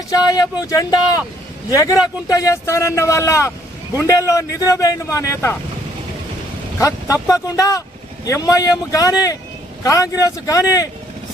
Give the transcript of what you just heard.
కాషాయపు జెండా ఎగరకుంట చేస్తానన్న వాళ్ళ గుండెల్లో నిద్రపోయింది మా నేత. తప్పకుండా ఎంఐఎం కానీ కాంగ్రెస్ కానీ.